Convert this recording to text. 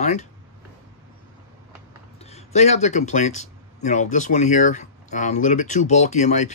They have their complaints. You know, this one here, a little bit too bulky in my